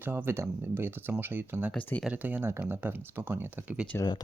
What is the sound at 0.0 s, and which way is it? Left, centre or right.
Speech, right.